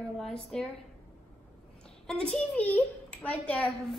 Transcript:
Lies there. And the TV right there.